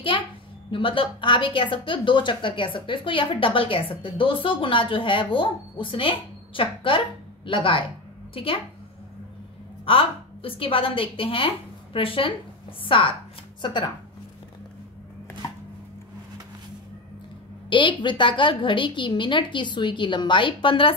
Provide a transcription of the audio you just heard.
है, मतलब आप ये कह सकते हो दो चक्कर कह सकते हो इसको, या फिर डबल कह सकते हो। 200 गुना जो है वो उसने चक्कर लगाए। ठीक है, अब उसके बाद हम देखते हैं प्रश्न 17। एक वृत्ताकार घड़ी की मिनट की सुई की लंबाई 15